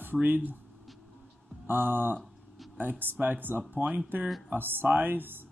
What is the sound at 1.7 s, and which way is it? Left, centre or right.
Speech, right.